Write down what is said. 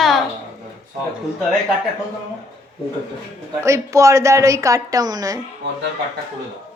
খুলতে হবে, কাঠটা খুলতে হবে। ওই পর্দার ওই কাঠটা মনে হয়। পর্দার কাঠটা খুলে দাও।